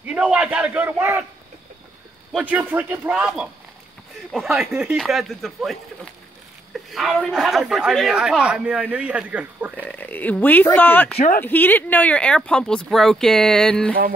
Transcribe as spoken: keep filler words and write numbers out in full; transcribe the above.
You know I gotta go to work. What's your freaking problem? Well, I knew you had to deflate them. I don't even have a freaking I mean, air pump. I, I mean, I knew you had to go to work. We thought jerk. He didn't know your air pump was broken.